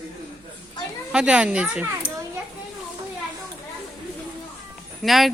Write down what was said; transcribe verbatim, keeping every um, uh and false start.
Hadi anneciğim. Nerede? Oyuncakların olduğu yerde olur ama bilmiyorum. Nerede?